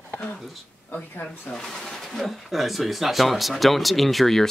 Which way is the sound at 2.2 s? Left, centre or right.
Centre.